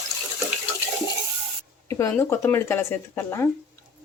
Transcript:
இப்போ வந்து கொத்தமல்லி தழை சேர்த்துக்கலாம்.